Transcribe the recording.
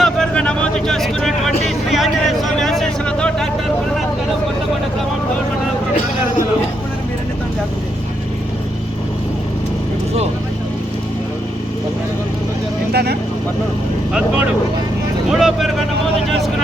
పేరుగా నమోదు చేసుకున్నటువంటి శ్రీ ఆంజనేయ స్వామి ఆశీస్సులతో డాక్టర్ గురునాథ్ గారు, కొత్తకోట గ్రామం, డోన్ మండలం, నంద్యాల జిల్లా. 13. మూడో పేరుగా నమోదు చేసుకున్న.